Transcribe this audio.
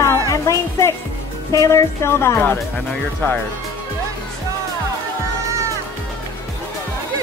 And lane 6, Taylor Silva. Got it. I know you're tired.